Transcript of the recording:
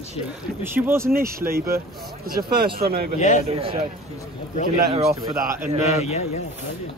She was initially, but it's her first run over hurdles, so we can let her off for that. And Yeah.